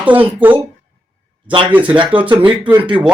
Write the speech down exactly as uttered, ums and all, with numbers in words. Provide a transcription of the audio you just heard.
আতঙ্ক জাগিয়েছিল। একটা হচ্ছে মিগ টোয়েন্টি।